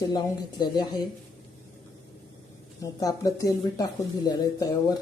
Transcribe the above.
लावून घेतलेले आहे. आता आपलं तेल बी टाकून दिलेलं आहे तव्यावर.